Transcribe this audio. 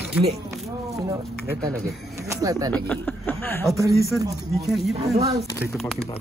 You know, let that nigga. Just let that nigga eat. I thought he said you can't eat this. Take the fucking taco.